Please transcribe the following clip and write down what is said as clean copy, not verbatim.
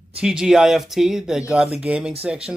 TGIFT, the Godly Gaming section.